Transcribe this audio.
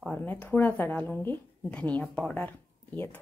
और मैं थोड़ा सा डालूँगी धनिया पाउडर, ये।